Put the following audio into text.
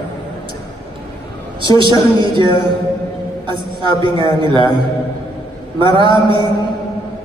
Social media, as sabi nga nila, maraming